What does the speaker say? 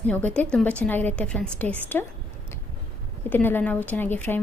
ಹೋಗುತ್ತೆ, ತುಂಬ ಚೆನ್ನಾಗಿರುತ್ತೆ ಫ್ರೆಂಡ್ಸ್ ಟೇಸ್ಟ್. ಇದನ್ನೆಲ್ಲ ನಾವು ಚೆನ್ನಾಗಿ ಫ್ರೈ.